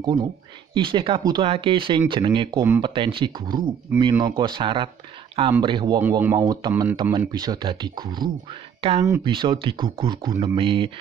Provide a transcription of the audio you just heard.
Kono isih kabutuhake sing jenenge kompetensi guru minangka syarat amrih wong-wong mau temen-temen bisa dadi guru kang bisa digugur guneme.